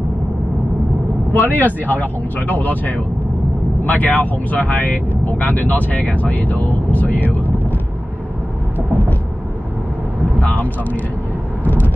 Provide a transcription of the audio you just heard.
哇！呢個時候入紅隧都好多車喎，唔係，其實紅隧係無間斷多車嘅，所以都唔需要擔心呢樣嘢。